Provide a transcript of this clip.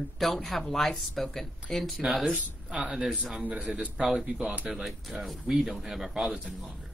Don't have life spoken into us. Now, I'm going to say there's probably people out there like we don't have our fathers any longer.